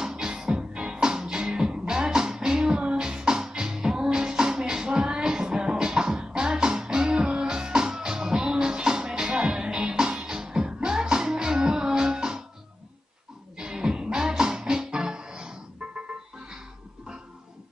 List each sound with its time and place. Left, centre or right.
0.0 s music: centre
13.6 s music: centre